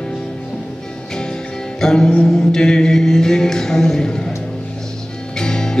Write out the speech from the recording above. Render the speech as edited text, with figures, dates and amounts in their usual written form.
Under the color.